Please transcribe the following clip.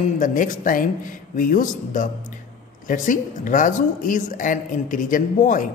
The next time we use the. Let's see. Raju is an intelligent boy.